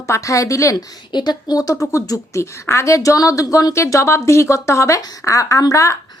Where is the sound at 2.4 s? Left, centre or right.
Left.